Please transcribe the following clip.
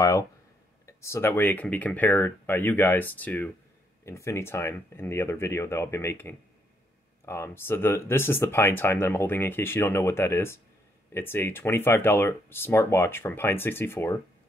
While, so that way it can be compared by you guys to InfiniTime in the other video that I'll be making. This is the PineTime that I'm holding in case you don't know what that is. It's a $25 smartwatch from Pine64.